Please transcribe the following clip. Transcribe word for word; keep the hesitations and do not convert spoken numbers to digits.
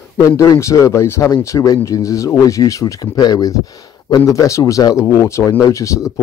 When doing surveys, having two engines is always useful to compare with. When the vessel was out of the water, I noticed that the